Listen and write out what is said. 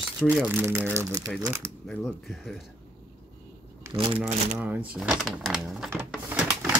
Three of them in there, but they look good. They're only 99, so that's not bad.